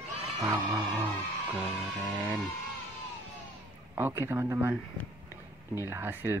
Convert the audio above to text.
Wow, wow, wow, keren. Oke teman-teman, inilah hasil.